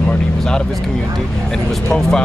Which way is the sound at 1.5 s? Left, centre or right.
Centre.